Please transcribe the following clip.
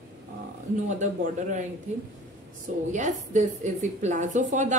No other border or anything. So yes, this is the palazzo for that.